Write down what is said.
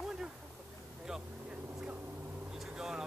Go. Yeah, let's go. You two go and I'll.